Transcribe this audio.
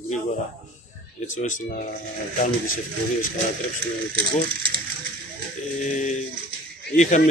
Γρήγορα, έτσι ώστε να κάνουμε τις ευκαιρίες και να ανατρέψουμε τον γκολ. Είχαμε